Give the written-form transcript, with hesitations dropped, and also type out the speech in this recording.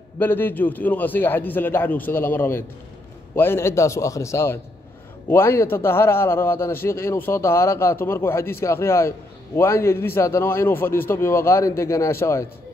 Beleday joogto inuu asiga xadiis la dhex joogsado lama rabeed, waa in ciddaasu akhrisaa waad. Wa an yatadahara ala raba haddana shiikh inuu soo dahaaro qaato markuu xadiiska akhrihaayo. Wa an yejlisa haddana waa inuu fadhiisto biwaqaarin deganaasho waad.